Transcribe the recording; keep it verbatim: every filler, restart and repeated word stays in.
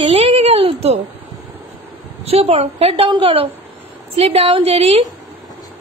লেগে গেল তো। শুয়ে পড়ো, হেড ডাউন করো, স্লিপ ডাউন জেরি।